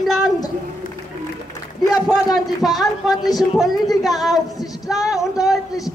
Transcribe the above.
Land. Wir fordern die verantwortlichen Politiker auf, sich klar und deutlich